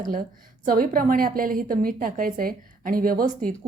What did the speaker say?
लागलं. चवीप्रमाणे आपल्याला इथं मीठ टाकायचं आहे आणि व्यवस्थित.